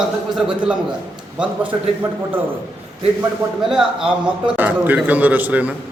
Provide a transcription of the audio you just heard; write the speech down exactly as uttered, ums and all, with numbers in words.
ಅಂತ ಗೊತ್ತಿಲ್ಲ ನಮ್ಗೆ. ಬಂದು ಫಸ್ಟ್ ಟ್ರೀಟ್ಮೆಂಟ್ ಕೊಟ್ಟರು ಅವರು. ಟ್ರೀಟ್ಮೆಂಟ್ ಕೊಟ್ಟ ಮೇಲೆ ಆ ಮಕ್ಕಳು ತೀರ್ಕೊಂಡವ್ರ ಹೆಸರೇನು?